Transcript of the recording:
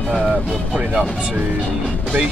We're pulling up to the beach.